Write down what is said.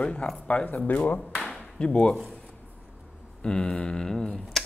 Rapaz, abriu, ó, de boa.